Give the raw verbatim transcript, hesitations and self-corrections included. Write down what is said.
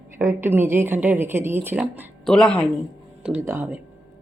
সব একটু মেজে এখানটায় রেখে দিয়েছিলাম, তোলা হয়নি, তুলতে হবে।